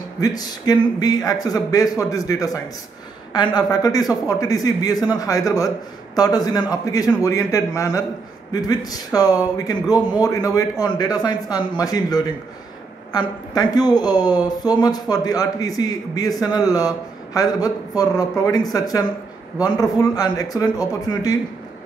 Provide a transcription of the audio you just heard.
Which can be acts as a base for this data science. And our faculties of RTDC BSNL Hyderabad taught us in an application-oriented manner with which we can grow more, innovate on data science and machine learning. And thank you so much for the RTDC BSNL Hyderabad for providing such an wonderful and excellent opportunity.